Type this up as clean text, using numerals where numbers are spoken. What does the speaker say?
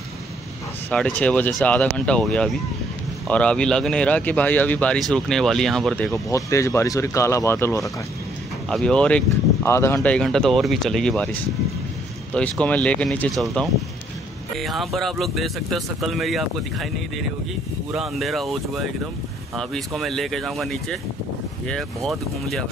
6:30 बजे से आधा घंटा हो गया अभी, और अभी लग नहीं रहा कि भाई अभी बारिश रुकने वाली। यहाँ पर देखो बहुत तेज़ बारिश हो रही, काला बादल हो रखा है। अभी और एक आधा घंटा एक घंटा तो और भी चलेगी बारिश। तो इसको मैं लेके नीचे चलता हूँ। यहाँ पर आप लोग देख सकते हो, शक्ल मेरी आपको दिखाई नहीं दे रही होगी, पूरा अंधेरा हो चुका है एकदम। अभी इसको मैं लेके जाऊँगा नीचे। ये बहुत घूम लिया।